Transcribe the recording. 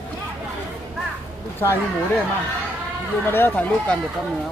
ลูกชายเฮียหมูด้วยมา เฮียมาแล้วถ่ายรูปกันเดี๋ยวแป๊บนึงนะ